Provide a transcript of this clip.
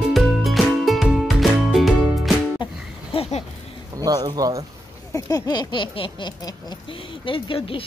I'm not invited. Let's go get